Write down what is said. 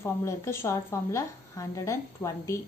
ஃபார்மில் இருக்குது, ஷார்ட் ஃபார்மில் 120.